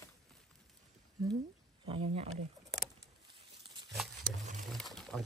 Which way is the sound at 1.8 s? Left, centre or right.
Right.